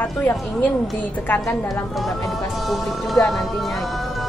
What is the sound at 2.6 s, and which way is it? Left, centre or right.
Music, centre.